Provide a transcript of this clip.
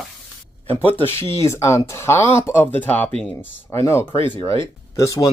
And put the cheese on top of the toppings. I know, crazy, right? This one.